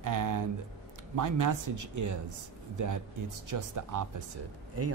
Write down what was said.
And my message is that it's just the opposite.